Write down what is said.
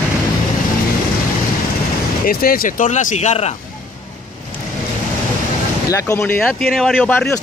Este es el sector La Cigarra. La comunidad tiene varios barrios.